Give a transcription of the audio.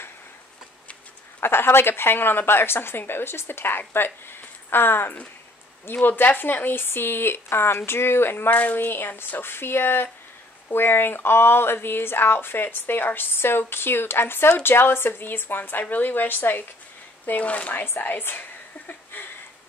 I thought it had like a penguin on the butt or something, but it was just the tag. But you will definitely see Drew and Marley and Sophia wearing all of these outfits. They are so cute. I'm so jealous of these ones. I really wish like they were my size.